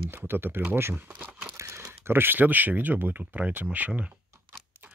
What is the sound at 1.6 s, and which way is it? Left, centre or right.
Crumpling, right.